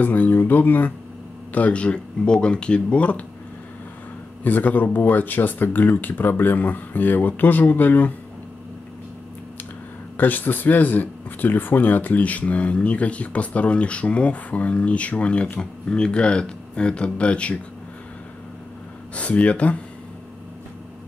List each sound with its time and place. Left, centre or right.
0.0 s speech: left
4.4 s speech: left
10.1 s speech: left
19.1 s speech: left